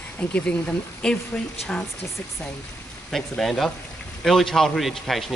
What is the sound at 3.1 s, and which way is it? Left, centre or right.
A man's voice, centre.